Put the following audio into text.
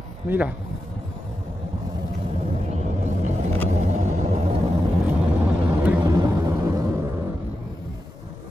Mira.